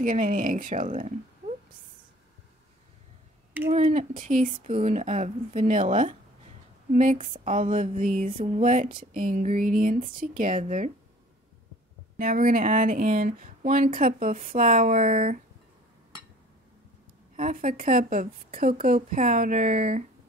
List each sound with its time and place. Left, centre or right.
0.0 s speech: right
3.6 s speech: right
8.3 s a sound: right
9.1 s speech: right
12.2 s speech: right
17.4 s speech: right